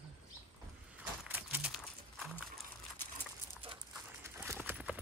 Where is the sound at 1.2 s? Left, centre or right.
Centre.